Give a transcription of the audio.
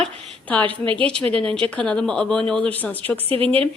Tarifime geçmeden önce kanalıma abone olursanız çok sevinirim.